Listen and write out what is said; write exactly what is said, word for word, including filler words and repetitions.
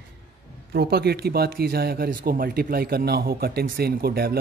Propagate की बात की जाए, अगर इसको मल्टीप्लाई करना हो, कटिंग से इनको डेवलप।